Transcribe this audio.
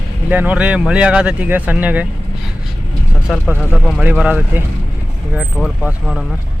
ಇಲ್ಲೇ ನೋಡ್ರಿ, ಮಳೆ ಆಗತೈತಿ ಈಗ ಸಣ್ಣಗೆ, ಸ್ವಲ್ಪ ಸ್ವಲ್ಪ ಸ್ವಲ್ಪ ಸ್ವಲ್ಪ ಮಳೆ ಬರತೈತಿ. ಈಗ ಟೋಲ್ ಪಾಸ್ ಮಾಡೋಣ.